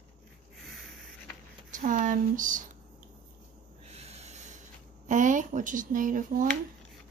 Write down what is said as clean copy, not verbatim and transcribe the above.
Times a, which is negative 1.